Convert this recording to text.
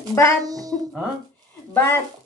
Bat. Huh? Bat.